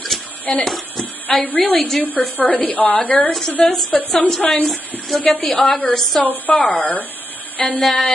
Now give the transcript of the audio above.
And I really do prefer the auger to this, but sometimes you'll get the auger so far and then